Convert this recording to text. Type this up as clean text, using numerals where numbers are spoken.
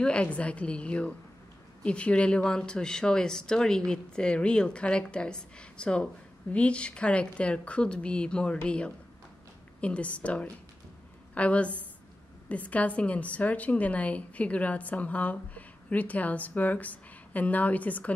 Exactly you? If you really want to show a story with real characters, so which character could be more real in the story? I was discussing and searching, then I figured out somehow Rüütel's works, and now it is